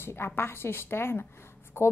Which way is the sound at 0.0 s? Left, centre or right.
Left.